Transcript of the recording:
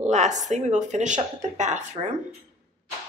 Lastly, we will finish up with the bathroom.